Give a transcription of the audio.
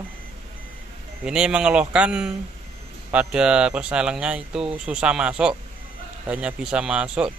Ini mengeluhkan pada persnelingnya itu susah masuk, hanya bisa masuk.